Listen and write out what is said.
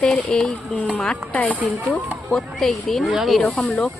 এই মাঠটায় কিন্তু প্রত্যেক দিন এরকম লোক।